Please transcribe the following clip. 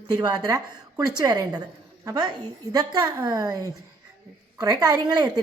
തിരുവാതിര കുളിച്ച് വരേണ്ടത്. അപ്പോൾ ഇതൊക്കെ കുറേ കാര്യങ്ങൾ.